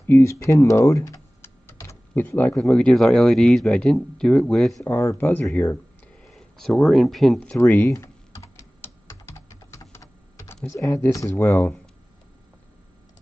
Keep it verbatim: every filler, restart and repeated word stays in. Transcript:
Use pin mode, with like with what we did with our L E Ds, but I didn't do it with our buzzer here. So we're in pin three. Let's add this as well.